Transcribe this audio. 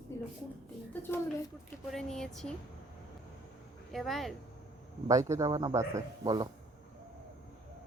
দিল কুর্তি তো চলবে, কুর্তি পরে নিয়েছি। এবার বাইকে যাবা না বাসে বলো?